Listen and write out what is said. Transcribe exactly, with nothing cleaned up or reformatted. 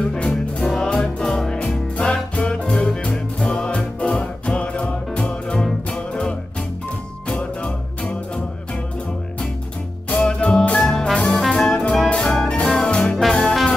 Bye bye, blackbird flew bye bye, bye bye, bye bye, yes, bye bye, bye bye, bye bye, bye bye.